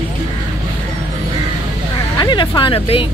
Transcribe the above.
I need to find a bank.